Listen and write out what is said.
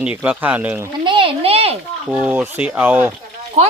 อีกราคาหนึ่ง นี่นี่ ผู้สิเอา ของ